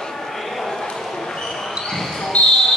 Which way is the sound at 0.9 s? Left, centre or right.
Centre.